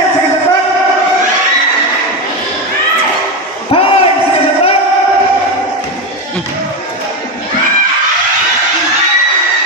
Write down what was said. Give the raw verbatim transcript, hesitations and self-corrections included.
Seconds left. Five seconds left.